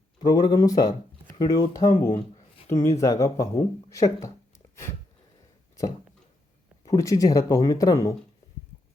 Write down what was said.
प्रवर्गानुसार video थांबवून तुम्ही जागा पाहू शकता. चला, पुढची जाहिरात पाहू मित्रांनो.